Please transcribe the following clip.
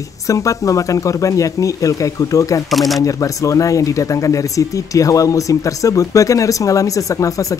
Sempat memakan korban yakni Ilkay Gundogan, pemain anyar Barcelona yang didatangkan dari City di awal musim tersebut, bahkan harus mengalami sesak nafas.